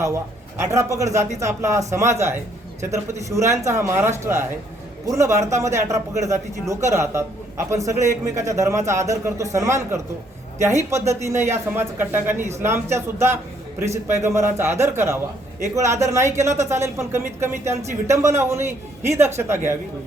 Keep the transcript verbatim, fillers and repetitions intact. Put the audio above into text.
हवा. अठरा पगड जातीचा आपला हा समाज आहे. छत्रपती शिवरायांचा हा महाराष्ट्र आहे. पूर्ण भारतामध्ये अठरा पगड जातीची लोकं राहतात. आपण सगळे एकमेकाच्या धर्माचा आदर करतो, सन्मान करतो. त्याही पद्धतीने या समाज कटकांनी इस्लामच्या सुद्धा प्रेषित पैगंबरांचा आदर करावा. एक वेळ आदर नाही केला तर चालेल, पण कमीत कमी त्यांची विटंबना होणे ही दक्षता घ्यावी.